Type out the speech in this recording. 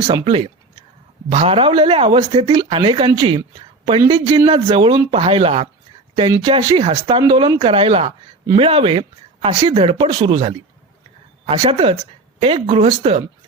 संपले. भारावलेल्या अवस्थेतील अनेकांची पंडितजींना जवळून पाहायला, त्यांच्याशी हस्तांदोलन करायला मिळावे अशी धडपड सुरू झाली. अशातच एक गृहस्थ.